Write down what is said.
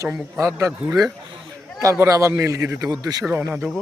চম্বুক পাহাড়টা ঘুরে তারপরে আবার নীলগিরিতে উদ্দেশ্যে রওনা দেবো।